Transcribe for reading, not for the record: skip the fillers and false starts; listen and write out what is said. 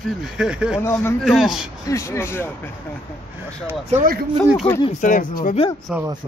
On est en même temps. Ça va, comme vous dites, tranquille? Salam, tu vas bien? Ça va, ça.